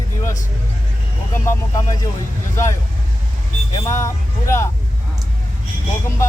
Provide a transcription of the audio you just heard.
દિવસ ઘોઘંબા મુકામે જે યોજાયો, એમાં પૂરા ઘોઘંબા.